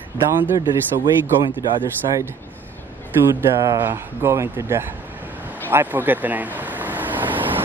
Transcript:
Down there, there is a way going to the other side, to the going to the, I forget the name.